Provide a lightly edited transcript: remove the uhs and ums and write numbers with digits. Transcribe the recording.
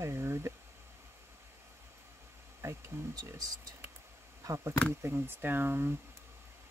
I can just pop a few things down.